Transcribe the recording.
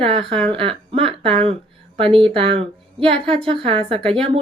Virāgaṃ amataṃ paṇītaṃ, yadajjhagā sakyamunī.